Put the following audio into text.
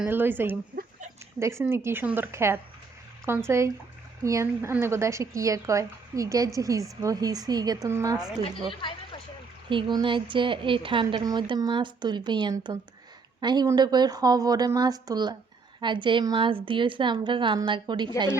লই যাইম। দেখছেন নি কি সুন্দর ক্ষেত? কনসে ইয়ান আনে দেশে কি কয়, ইগে যে হিসবো হিসি ইগে তুন মাছ তুলব। হিগুনে যে এই ঠান্ডার মধ্যে মাছ তুলবে ইয়ান তুন। আমি হিগুনটা কই হবরে মাছ তোলা, আর যে মাছ দিয়েছে আমরা রান্না করি খাই।